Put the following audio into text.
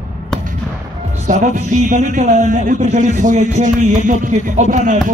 Stavovští velitelé neudrželi svoje čelní jednotky v obranné.